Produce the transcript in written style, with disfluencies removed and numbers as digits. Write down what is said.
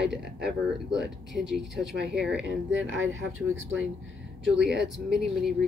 I'd ever let Kenji touch my hair, and then I'd have to explain Juliet's many, many